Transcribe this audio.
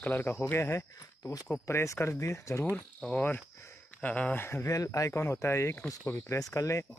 Colour का हो गया है, तो उसको प्रेस कर दिए ज़रूर। और बेल आइकॉन होता है एक, उसको भी प्रेस कर लें।